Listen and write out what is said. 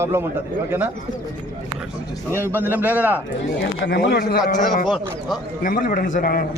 Problem ఉంటుంది. ఓకేనా? ఏం ఇబ్బంది ఏం లేదు కదా? నెంబర్లు పెట్టండి సార్. ఖచ్చితంగా ఫోన్ నెంబర్లు పెట్టండి సార్.